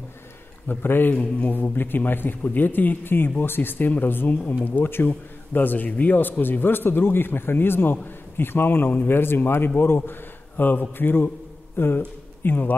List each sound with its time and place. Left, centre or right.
0.7 s a man's voice: left